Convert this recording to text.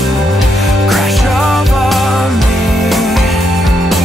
Crash over me.